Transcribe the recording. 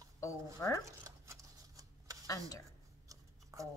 Over, under,